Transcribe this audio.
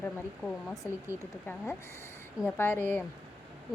மாதிரி கோவமாக சொல்லி கேட்டுட்ருக்காங்க. இங்கே பாரு.